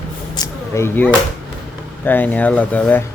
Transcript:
રહી ગયો. કાંઈ નહીં, હાલો તો હવે.